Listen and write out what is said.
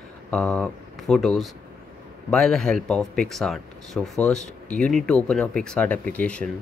photos by the help of PicsArt. So first you need to open your PicsArt application.